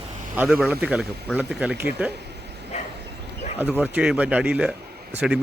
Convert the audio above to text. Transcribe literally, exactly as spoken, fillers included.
അത് വെള്ളത്തിൽ കലക്കും. വെള്ളത്തിൽ കലക്കിയിട്ട് അത് കുറച്ച് കഴിയുമ്പോൾ അതിന്റെ അടിയിൽ സെഡിമെന്റ്.